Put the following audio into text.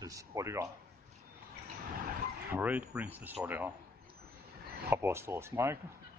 Olga. Great Princess Olga. Apostolos Mike.